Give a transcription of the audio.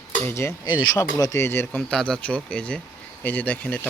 এই যে সবগুলোতে এই যে এরকম তাজা চোখ, এই যে দেখেন এটা।